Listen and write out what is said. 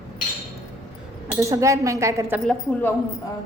आता सगळ्यात मेन काय करायचं, आपल्याला फुल वाहून.